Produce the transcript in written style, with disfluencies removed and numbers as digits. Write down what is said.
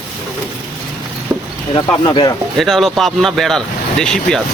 এটা পাবনা বেড়া। এটা হলো পাবনা বেড়ার দেশি পেঁয়াজ।